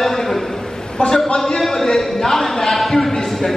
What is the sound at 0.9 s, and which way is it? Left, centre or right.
Speech, left.